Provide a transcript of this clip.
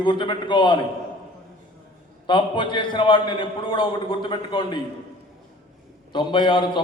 గుర్తుపెట్టుకోవాలి. తప్పు చేసిన వాడిని నేను ఎప్పుడు కూడా ఒకటి గుర్తుపెట్టుకోండి. 96.